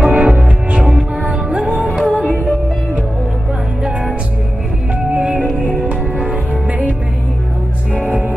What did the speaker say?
充满了和你有关的记忆，每每靠近。